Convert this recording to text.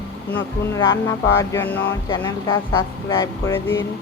নতুন রান্না পাওয়ার জন্য চ্যানেলটা সাবস্ক্রাইব করে দিন।